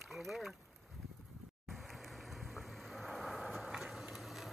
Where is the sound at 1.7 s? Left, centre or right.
Centre.